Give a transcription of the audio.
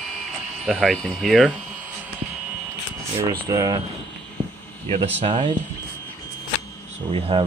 The height in here. Here is the other side. So we have